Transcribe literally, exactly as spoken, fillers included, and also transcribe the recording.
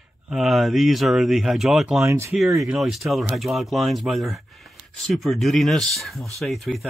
Uh, these are the hydraulic lines here. You can always tell their hydraulic lines by their super dutiness. They'll say three thousand.